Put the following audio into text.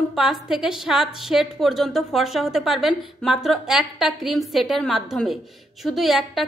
5 থেকে 7 শেড পর্যন্ত ফর্সা হতে পারবেন মাত্র একটা ক্রিম সেটের মাধ্যমে। শুধু একটা।